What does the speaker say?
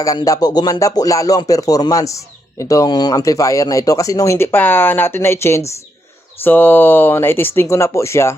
Ganda po, gumanda po lalo ang performance itong amplifier na ito kasi nung hindi pa natin na-change, so na-testing ko na po siya.